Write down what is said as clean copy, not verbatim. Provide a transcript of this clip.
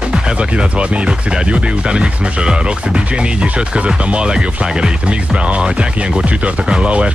Ez a 96.4 Roxy Rádió délutáni mix műsora, a Roxy DJ 4 és 5 között a ma legjobb slágereit mixben hallhatják. Ilyenkor csütörtökön Lauer.